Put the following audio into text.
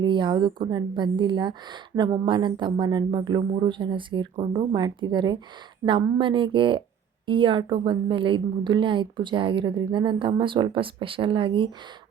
ಯಾವುದಕ್ಕೂ ನಾನು ಬಂದಿಲ್ಲ. ನಮ್ಮಮ್ಮ, ನನ್ನ ತಮ್ಮ, ನನ್ನ ಮಗಳು ಮೂರು ಜನ ಸೇರಿಕೊಂಡು ಮಾಡ್ತಿದ್ದಾರೆ. ನಮ್ಮ ಮನೆಗೆ ಈ ಆಟೋ ಬಂದಮೇಲೆ ಇದು ಮೊದಲನೇ ಆಯುಧ ಪೂಜೆ ಆಗಿರೋದ್ರಿಂದ ನನ್ನ ತಮ್ಮ ಸ್ವಲ್ಪ ಸ್ಪೆಷಲ್ಲಾಗಿ.